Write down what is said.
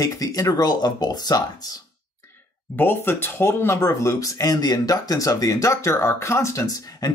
Take the integral of both sides. Both the total number of loops and the inductance of the inductor are constants, and